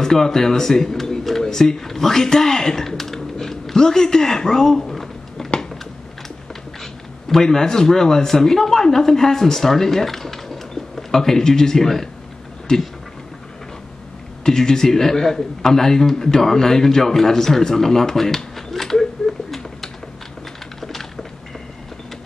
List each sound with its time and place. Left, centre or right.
0.0 s speech: centre
6.8 s speech: centre
14.4 s a man's voice: centre
20.8 s a sound: centre